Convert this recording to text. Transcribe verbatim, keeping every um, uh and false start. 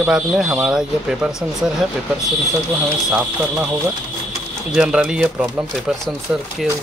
बाद में हमारा ये पेपर सेंसर है, पेपर सेंसर को हमें साफ़ करना होगा। जनरली ये problem paper sensor के।